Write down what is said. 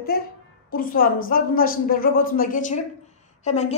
De kuru soğanımız var. Bunlar şimdi ben robotumda geçirip hemen.